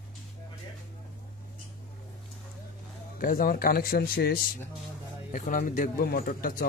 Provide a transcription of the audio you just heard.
Guys, আমার connection শেষ। এখন আমি দেখব মোটরটা।